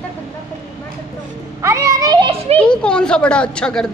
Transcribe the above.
अरे अरे यशवी, तू कौन सा बड़ा अच्छा कर।